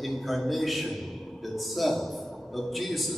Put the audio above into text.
Incarnation itself of Jesus.